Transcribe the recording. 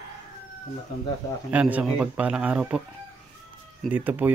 Matanda sa akin. Yan, isang mapagpalang araw po. Dito po.